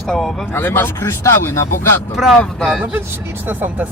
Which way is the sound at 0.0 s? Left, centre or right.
Centre.